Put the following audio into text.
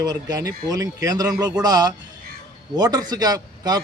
వరకు కానీ పోలింగ్ కేంద్రంలో కూడా ఓటర్స్.